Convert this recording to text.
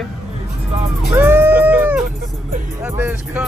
That bitch.